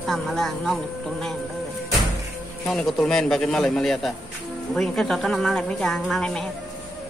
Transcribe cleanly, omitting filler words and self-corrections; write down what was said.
Tamala ang nokni kutul maya bagwi. Nokni kutul maya bagwi malai maliya ta? Bui hwnkhe jotono malai baikha, ang malai maya.